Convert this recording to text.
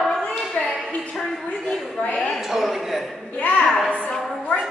Early, but he turned with you, right? Totally did. Yeah, so reward.